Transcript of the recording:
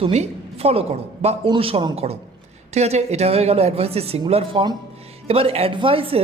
তুমি ফলো করো বা অনুসরণ করো। ঠিক আছে, এটা হয়ে গেল অ্যাডভাইসের সিঙ্গুলার ফর্ম। এবার অ্যাডভাইসের